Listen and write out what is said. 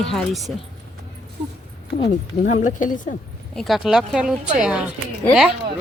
હારી છે. નામ લખેલી છે. એ કાંક લખેલું જ છે. હા, હે.